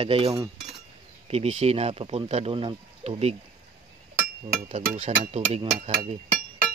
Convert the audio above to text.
Yung PVC na papunta doon ng tubig. So, tagusan ng tubig mga kahabi.